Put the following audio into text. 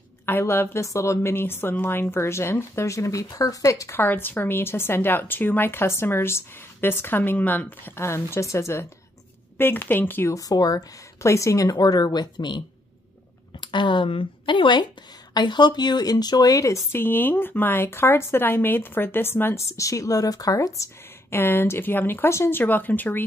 I love this little mini slimline version. There's going to be perfect cards for me to send out to my customers this coming month, just as a big thank you for placing an order with me. Anyway, I hope you enjoyed seeing my cards that I made for this month's Sheetload of Cards. And if you have any questions, you're welcome to reach